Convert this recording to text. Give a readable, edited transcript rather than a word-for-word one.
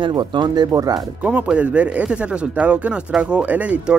El botón de borrar. Como puedes ver, este es el resultado que nos trajo el editor.